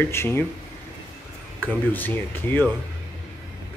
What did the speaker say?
Certinho. Câmbiozinho aqui, ó.